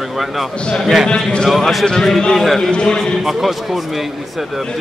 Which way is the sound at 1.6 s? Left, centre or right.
Centre.